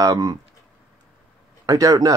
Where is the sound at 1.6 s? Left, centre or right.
Right.